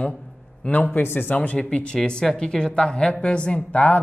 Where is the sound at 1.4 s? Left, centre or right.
Left.